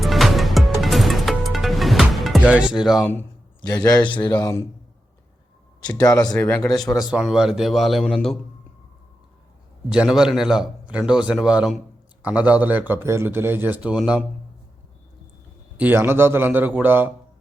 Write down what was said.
జై శ్రీరామ్, జై జై శ్రీరామ్. చిట్యాల శ్రీ వెంకటేశ్వర స్వామి వారి దేవాలయమునందు జనవరి నెల రెండవ శనివారం అన్నదాతల యొక్క పేర్లు తెలియజేస్తూ ఉన్నాం. ఈ అన్నదాతలందరూ కూడా